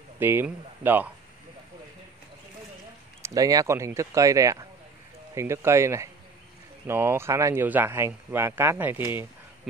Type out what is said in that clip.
Tím, đỏ. Đây nhá, còn hình thức cây đây ạ. Hình thức cây này nó khá là nhiều giả hành và cát này thì.